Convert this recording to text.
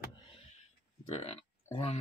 Then one.